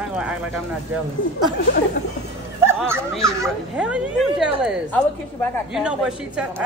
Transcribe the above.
I ain't gonna act like I'm not jealous. Fuck me, bro. Hell yeah, I'm jealous. I would kiss you, but I got You know what she tell?